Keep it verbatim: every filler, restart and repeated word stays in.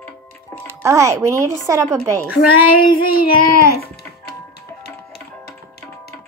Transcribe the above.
Okay, we need to set up a base. Craziness!